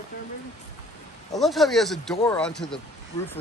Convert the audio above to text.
I love how he has a door onto the roof.